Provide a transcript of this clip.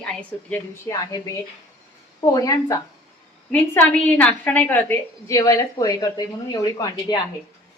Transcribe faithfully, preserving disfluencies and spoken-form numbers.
आणि सुट्टीच्या दिवशी आहे बेत पोह्यांचा. मीन्स आम्ही नाश्ता नाही करते, जेवायलाच पोहे करतोय, म्हणून एवढी क्वांटिटी आहे.